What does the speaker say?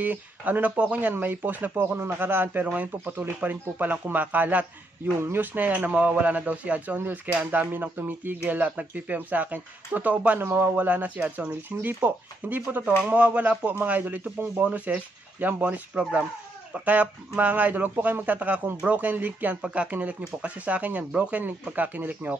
Ano na po ako niyan, may post na po ako nung nakaraan, pero ngayon po patuloy pa rin po palang kumakalat yung news na yan na mawawala na daw si Ads on Wheels. Kaya ang dami nang tumitigil at nag-PPM sa akin, totoo ba na mawawala na si Ads on Wheels? Hindi po, hindi po totoo. Ang mawawala po mga idol, ito pong bonuses, yung bonus program. Kaya mga idol, wag po kayo magtataka kung broken link yan pagka kinilik nyo po. Kasi sa akin yan, broken link pagka kinilik nyo.